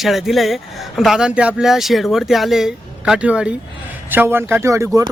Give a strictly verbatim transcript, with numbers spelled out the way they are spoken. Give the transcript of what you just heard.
शेळ्या दिल्या आहे. दादा ते आपल्या शेडवरती आले, काठेवाडी चव्हाण काठेवाडी गोट.